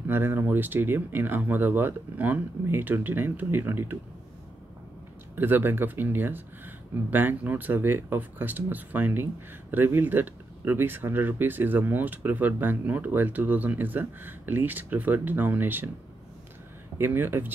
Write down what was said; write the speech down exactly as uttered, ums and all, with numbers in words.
Narendra Modi Stadium in Ahmedabad on May twenty-ninth, twenty twenty-two. Reserve Bank of India's banknote survey of customers finding revealed that rupees hundred rupees is the most preferred banknote, while two thousand is the least preferred denomination. M U F G.